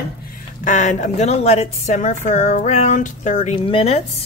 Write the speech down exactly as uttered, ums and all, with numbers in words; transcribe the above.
And I'm gonna let it simmer for around thirty minutes.